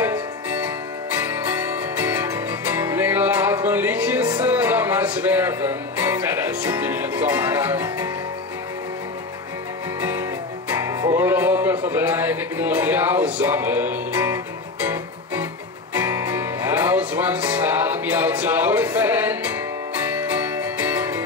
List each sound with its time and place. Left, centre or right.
2.0 s music: centre
4.4 s speech: centre
11.1 s a sound: centre
16.0 s music: centre
20.3 s music: centre